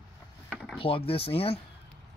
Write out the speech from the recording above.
Plug this in.